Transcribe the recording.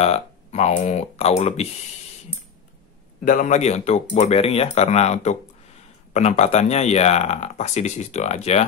Mau tahu lebih dalam lagi untuk ball bearing ya, karena untuk penempatannya ya pasti di situ aja.